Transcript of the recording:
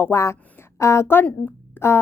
อกว่า ก็